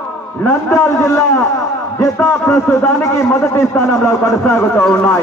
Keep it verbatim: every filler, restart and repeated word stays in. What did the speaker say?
నంద్యాల జిల్లా జత ప్రస్తుతానికి మొదటి స్థానంలో కొనసాగుతూ ఉన్నాయి.